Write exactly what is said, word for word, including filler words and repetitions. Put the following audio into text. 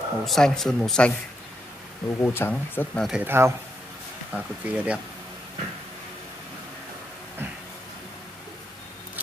Màu xanh, sơn màu xanh, logo trắng, rất là thể thao và cực kỳ là đẹp.